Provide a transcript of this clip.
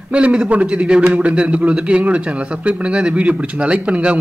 மேலும் இது போன்ற செய்திகளை உடனுக்குடன் தெரிந்து கொள்வதற்கு எங்களோட சேனலை சப்ஸ்கிரைப் பண்ணுங்க. இந்த வீடியோ பிடிச்சிருந்தா லைக் பண்ணுங்க.